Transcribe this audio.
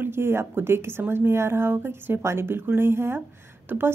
ये आपको देख के समझ में आ रहा होगा कि इसमें पानी बिल्कुल नहीं है अब। तो बस।